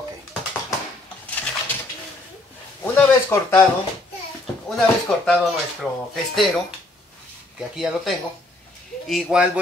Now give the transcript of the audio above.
Una vez cortado nuestro testero, que aquí ya lo tengo, igual voy.